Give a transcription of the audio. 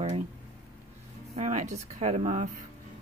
Or I might just cut them off.